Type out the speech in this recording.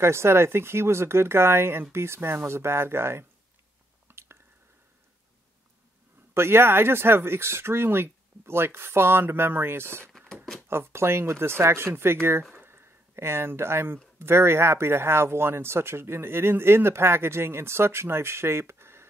I said, I think he was a good guy and Beastman was a bad guy. But yeah, I just have extremely, like, fond memories of playing with this action figure, and I'm very happy to have one in such a in the packaging, in such nice shape.